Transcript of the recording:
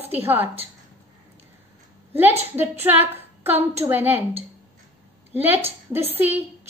The heart. Let the track come to an end. Let the sea.